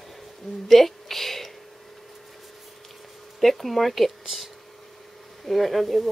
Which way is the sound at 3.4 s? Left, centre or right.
Centre.